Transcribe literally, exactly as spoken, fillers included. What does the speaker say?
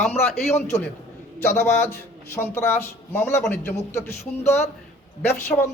আমরা এই অঞ্চলের চাঁদাবাজ, সন্ত্রাস, মামলা বাণিজ্য মুক্ত একটি সুন্দর ব্যবসা।